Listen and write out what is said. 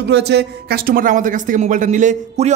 রয়েছে। কাস্টমাররা আমাদের কাছ থেকে মোবাইলটা নিলে কুরিয়ার।